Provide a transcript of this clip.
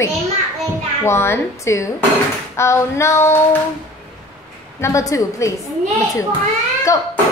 One, two. Oh no. Number two, please. Number two. Go.